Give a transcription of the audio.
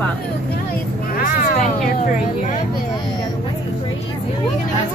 She's been here for a year. That's crazy.